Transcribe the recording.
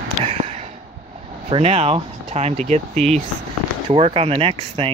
For now, time to get these to work on the next thing.